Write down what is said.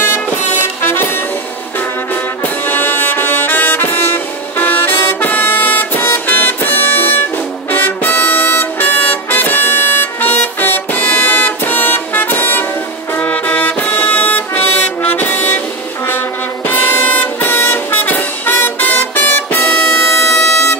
(no speech)